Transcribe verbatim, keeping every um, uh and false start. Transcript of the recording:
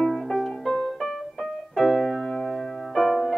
(no speech)